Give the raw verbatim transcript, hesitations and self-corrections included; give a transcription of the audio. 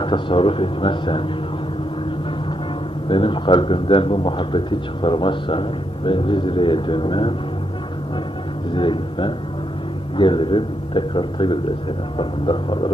Tasarruf etmezsen, benim kalbimden bu muhabbeti çıkarmazsan, ben Cizre'ye dönmem, Cizre'ye gitmem, gelirim, tekrar tekrar senin kapında kalırım.